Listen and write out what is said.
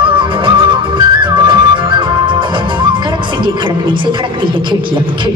खड़क सिंह के खड़कने से खड़कती है खिड़कियां।